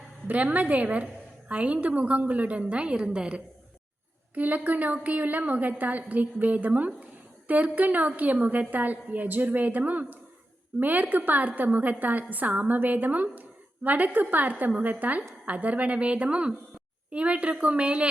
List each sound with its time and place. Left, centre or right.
0.3 s a woman's voice: right
4.4 s a woman's voice: right